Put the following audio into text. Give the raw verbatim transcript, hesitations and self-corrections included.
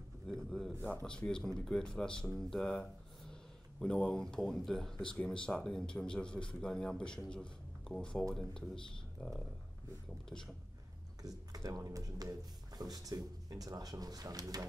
The, the atmosphere is going to be great for us, and uh, we know how important the, this game is Saturday in terms of if we've got any ambitions of going forward into this uh, the competition. Because then when you mentioned they're close to international standards now.